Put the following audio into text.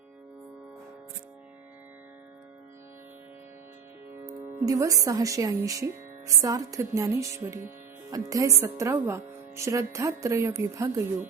दिवस 680, सार्थ ज्ञानेश्वरी, अध्याय 17वा, श्रद्धात्रय विभाग योग.